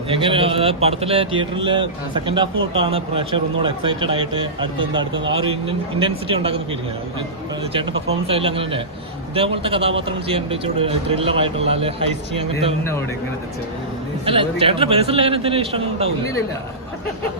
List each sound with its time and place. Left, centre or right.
0.1 s a man's voice: centre
8.3 s a man's voice: centre
14.3 s a man's voice: centre